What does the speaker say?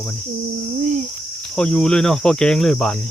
บัดนี้ อุ้ย พออยู่เลยเนาะ พอแกงเลยบาดนี้